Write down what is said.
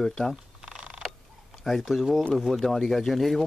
Tá? Aí depois eu vou dar uma ligadinha nele e vou